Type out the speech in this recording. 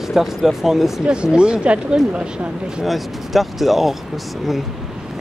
Ich dachte, da vorne ist ein Pool. Das ist da drin wahrscheinlich. Ja, ich dachte auch. Man.